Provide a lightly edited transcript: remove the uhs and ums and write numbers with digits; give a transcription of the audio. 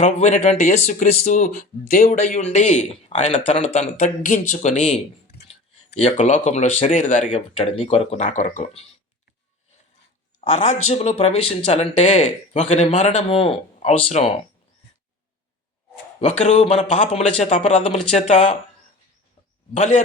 ప్రభు అయినటువంటి యేసుక్రీస్తు దేవుడై ఉండి ఆయన తనను తాను తగ్గించుకొని ఈ యొక్క లోకంలో శరీరధారిగా పుట్టాడు నీ కొరకు, నా కొరకు. ఆ రాజ్యంలో ప్రవేశించాలంటే ఒకరి మరణము అవసరం. ఒకరు మన పాపముల చేత, అపరాధముల చేత బలి.